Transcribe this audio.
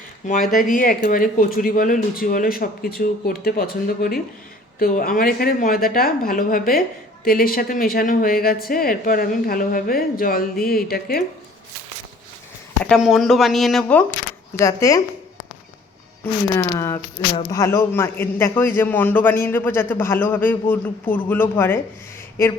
ময়দা দিয়ে একেবারে কচুরি বলো, লুচি বলো, সব কিছু করতে পছন্দ করি। তো আমার এখানে ময়দাটা ভালোভাবে তেলের সাথে মেশানো হয়ে গেছে। এরপর আমি ভালোভাবে জল দিয়ে এইটাকে একটা মণ্ড বানিয়ে নেব, যাতে ভালো, দেখো এই যে মণ্ড বানিয়ে নেবো যাতে ভালোভাবে পুরগুলো ভরে। এর।